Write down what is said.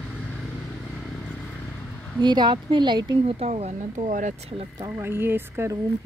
ये रात में लाइटिंग होता होगा ना तो और अच्छा लगता होगा। ये इसका रूम।